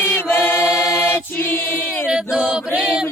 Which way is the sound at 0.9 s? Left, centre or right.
Left.